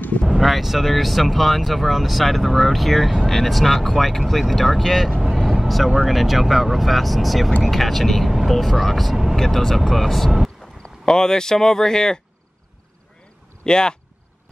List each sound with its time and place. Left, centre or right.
0.2 s speech: centre
5.3 s vehicle: centre
5.9 s speech: centre
10.8 s speech: centre
13.7 s speech: centre